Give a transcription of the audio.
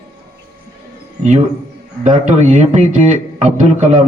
Doctor APJ Abdul Kalam.